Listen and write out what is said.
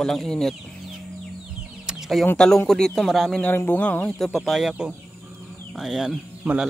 Walang init. Saka yung talong ko dito, marami na rin bunga, oh. Ito papaya ko. Ayan, malalaki.